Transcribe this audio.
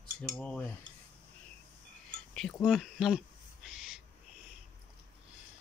Сливовые. Чайку нам.